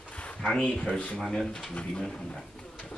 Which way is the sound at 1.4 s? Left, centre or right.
Centre.